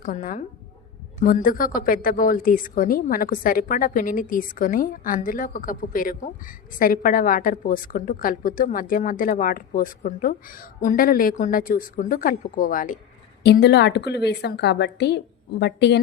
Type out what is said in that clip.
ముందుగా ఒక పెద్ద బౌల్ తీసుకొని మనకు సరిపడా పిండిని తీసుకొని అందులో ఒక కప్పు పెరుగు, సరిపడా వాటర్ పోసుకుంటూ కలుపుతూ మధ్య మధ్యలో వాటర్ పోసుకుంటూ ఉండలు లేకుండా చూసుకుంటూ కలుపుకోవాలి. ఇందులో అటుకులు వేసాం కాబట్టి వట్టిగానే.